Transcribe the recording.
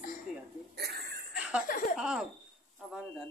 Ate. Aba.